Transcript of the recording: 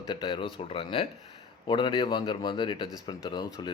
8,000 ரூபா சொல்கிறாங்க. உடனடியாக வாங்குற மாதிரி இருந்தால் ரேட் அட்ஜஸ்ட் பண்ணி தரதாகவும் சொல்லி.